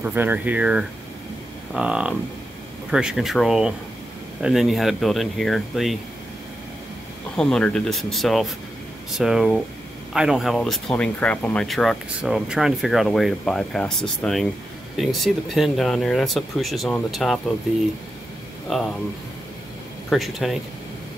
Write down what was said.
Preventer here, pressure control, and then you had it built in here. The homeowner did this himself, so I don't have all this plumbing crap on my truck, so I'm trying to figure out a way to bypass this thing. You can see the pin down there. That's what pushes on the top of the pressure tank.